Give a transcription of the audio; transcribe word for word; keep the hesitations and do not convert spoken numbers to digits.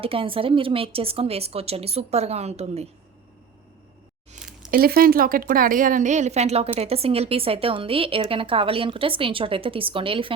వాటికైనా సరే మీరు మేక్ చేసుకొని వేసుకోవచ్చండి, సూపర్గా ఉంటుంది. ఎలిఫెంట్ లాకెట్ కూడా అడిగారండి. ఎలిఫెంట్ లాకెట్ అయితే సింగిల్ పీస్ అయితే ఉంది. ఎవరికైనా కావాలి అనుకుంటే స్క్రీన్ షాట్ అయితే తీసుకోండి. ఎలిఫెంట్.